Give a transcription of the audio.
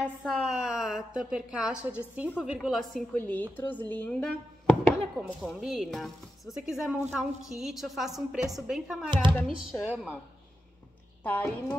Essa tupper caixa de 5,5 litros, linda. Olha como combina. Se você quiser montar um kit, eu faço um preço bem camarada, me chama. Tá aí.